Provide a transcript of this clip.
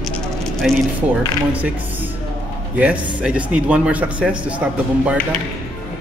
I need 4. Come on, 6. Yes, I just need one more success to stop the Bombarda.